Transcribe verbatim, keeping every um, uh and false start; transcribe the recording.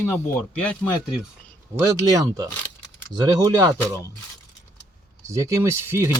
Набор п'ять метрів L E D лента з регулятором, з якимись фігнями.